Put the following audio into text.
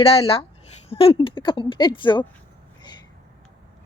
ಗಿಡ ಎಲ್ಲ ಅಂತ ಕಂಪ್ಲೇಂಟ್ಸು.